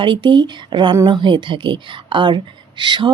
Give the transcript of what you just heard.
বাড়িতেই রান্না হয়ে থাকে। আর সব।